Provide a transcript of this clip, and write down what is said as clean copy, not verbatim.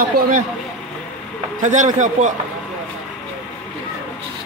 Hapoh me. Hajar me hapoh.